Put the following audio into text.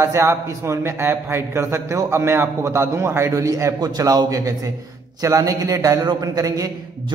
से आप इस मोबाइल में ऐप हाइड कर सकते हो। अब मैं आपको बता दूं हाइड वाली ऐप को चलाओगे कैसे। चलाने के लिए डायलर ओपन करेंगे।